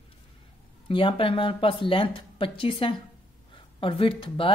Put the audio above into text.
यहाँ पर हमारे पास लेंथ 25 है और विड्थ 12।